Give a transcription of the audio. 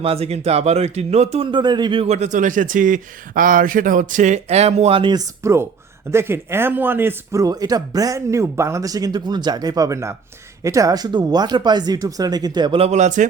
মাঝে কিন্তু আবারও একটি নতুন ড্রোনের রিভিউ করতে চলে এসেছি, আর সেটা হচ্ছে M1S Pro। দেখেন M1S Pro এটা ব্র্যান্ড নিউ, বাংলাদেশে কিন্তু কোনো জায়গায় পাবেন না। এটা শুধু ওয়াটার পাইজ ইউটিউব চ্যানেলে কিন্তু অ্যাভেলেবল আছে।